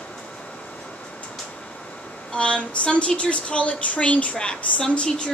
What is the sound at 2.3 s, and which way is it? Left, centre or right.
A woman's voice, left.